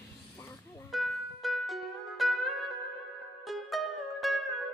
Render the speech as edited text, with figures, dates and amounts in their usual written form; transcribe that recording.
Chào các bạn.